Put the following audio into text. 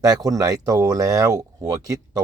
แต่คนไหนโตแล้วหัวคิดโต